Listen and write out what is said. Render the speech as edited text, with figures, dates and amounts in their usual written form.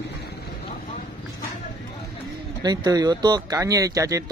Leej twg yuav tuaj kav nyiaj li cas ces.